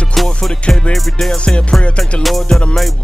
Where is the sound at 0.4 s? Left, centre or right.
Left.